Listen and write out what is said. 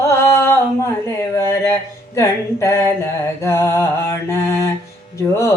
ಮಲೆವರ ಗಂಟಲಗಾಣ ಜೋ.